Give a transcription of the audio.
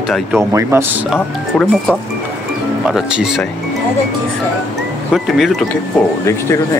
たいと思います。あ、これもか。まだ小さい。まだ小さい。こうやって見ると結構できてるね。